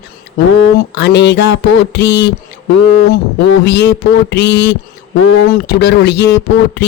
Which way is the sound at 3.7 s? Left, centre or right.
Left.